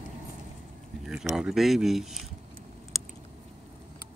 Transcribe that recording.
And here's all the babies.